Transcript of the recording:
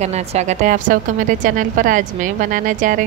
स्वागत है आप सबका मेरे चैनल पर। आज मैं बनाने जा रही।